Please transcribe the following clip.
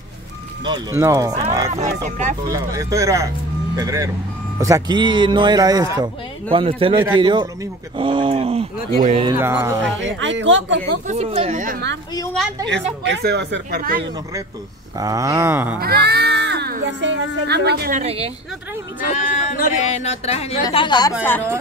No, No. Sembrar frutos por todos lados. Esto era pedrero. O sea, aquí no era esto. Cuando usted lo adquirió. Lo mismo que tú. Oh, huela. Hay coco, coco sí podemos tomar. Y un antes y un después. Ese va a ser parte de unos retos. Ah. Ya sé, ya sé. Ah, pues ya la regué. No traje mi chancla. No traje ni la garza.